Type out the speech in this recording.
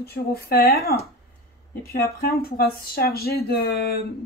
Couture au fer. Et puis après, on pourra se charger de